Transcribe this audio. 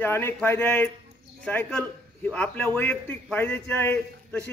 अनेक फायदे आहेत. सायकल ही आपल्या वैयक्तिक फायद्याची आहे. तशी.